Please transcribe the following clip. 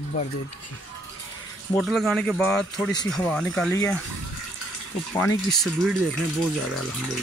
भर देती थी। मोटर लगाने के बाद थोड़ी सी हवा निकाली है तो पानी की स्पीड देखें बहुत ज़्यादा अल्हम्दुलिल्लाह।